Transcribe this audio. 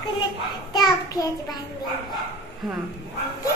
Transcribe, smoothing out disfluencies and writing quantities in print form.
हाँ।